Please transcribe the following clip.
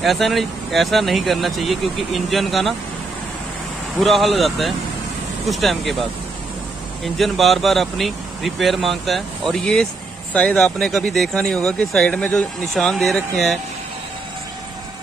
ऐसा नहीं करना चाहिए, क्योंकि इंजन का ना बुरा हाल हो जाता है कुछ टाइम के बाद। इंजन बार बार अपनी रिपेयर मांगता है। और ये शायद आपने कभी देखा नहीं होगा कि साइड में जो निशान दे रखे हैं।